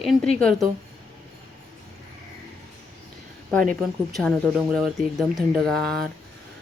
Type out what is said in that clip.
Entry करतो. पाणी पण खूप छान होतं डोंगरावरती, एकदम थंडगार.